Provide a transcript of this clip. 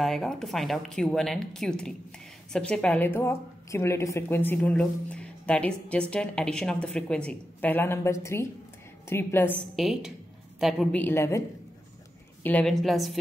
आएगा to find out Q1 and Q3। सबसे पहले तो आप क्यूमुलेटिव फ्रीक्वेंसी ढूंढ लो, that is just an addition of the frequency. पहला number 3, 3 plus 8 that would be 11, 11 plus